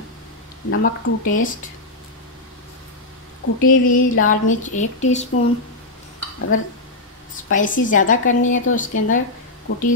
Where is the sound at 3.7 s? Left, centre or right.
Left.